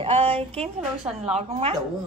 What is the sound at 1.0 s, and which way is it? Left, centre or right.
Speech, centre.